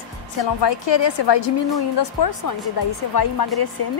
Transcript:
Você não vai querer, você vai diminuindo as porções e daí você vai emagrecer.